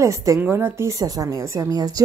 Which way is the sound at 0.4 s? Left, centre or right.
Right.